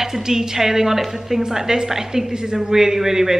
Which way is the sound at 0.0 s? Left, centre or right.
Centre.